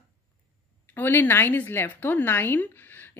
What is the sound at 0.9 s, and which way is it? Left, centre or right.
Speech, left.